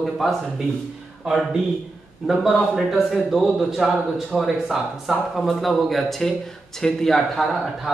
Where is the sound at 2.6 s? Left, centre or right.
Centre.